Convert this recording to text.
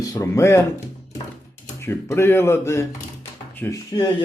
Інструмент, чи прилади, чи ще.